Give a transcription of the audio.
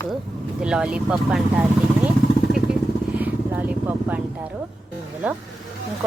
ఇది లాలీపాప్ అంటారు దీన్ని, లాలీపాప్ అంటారు. ఇందులో ఇంకో.